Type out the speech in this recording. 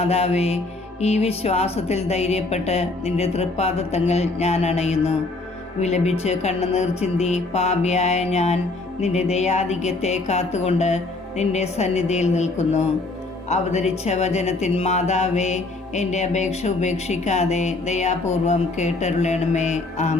മാതാവേ, ഈ വിശ്വാസത്തിൽ ധൈര്യപ്പെട്ട് നിന്റെ തൃപ്പാദത്തങ്ങൾ ഞാൻ അണയുന്നു. വിലപിച്ച് കണ്ണുനീർ ചിന്തി പാപിയായ ഞാൻ നിന്റെ ദയാധിക്യത്തെ കാത്തുകൊണ്ട് നിന്റെ സന്നിധിയിൽ നിൽക്കുന്നു. അവതരിച്ച വചനത്തിൻ മാതാവേ, എന്റെ അപേക്ഷ ഉപേക്ഷിക്കാതെ ദയാപൂർവം കേട്ടരുളണമേ. ആമേൻ.